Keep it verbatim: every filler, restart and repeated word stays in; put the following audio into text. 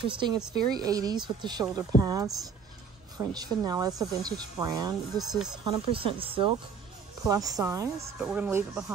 Interesting, it's very eighties with the shoulder pads. French Vanilla, it's a vintage brand. This is one hundred percent silk plus size, but we're gonna leave it behind.